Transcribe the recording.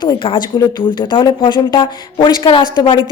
ওই গাছগুলো তুলতো, তাহলে ফসলটা পরিষ্কার আসতো বাড়িতে।